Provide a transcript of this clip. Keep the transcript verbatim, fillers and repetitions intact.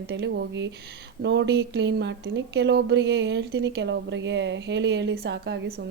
ಅಂತೇಳಿ ಹೋಗಿ ನೋಡಿ ಕ್ಲೀನ್ ಮಾಡ್ತೀನಿ. ಕೆಲವೊಬ್ಬರಿಗೆ ಹೇಳ್ತೀನಿ, ಕೆಲವೊಬ್ಬರಿಗೆ ಹೇಳಿ ಹೇಳಿ ಸಾಕಾಗಿ ಸುಮ್ಮನೆ.